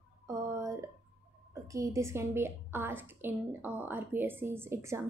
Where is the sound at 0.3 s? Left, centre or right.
Centre.